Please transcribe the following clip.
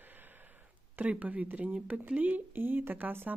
Три повітряні петлі і така сама.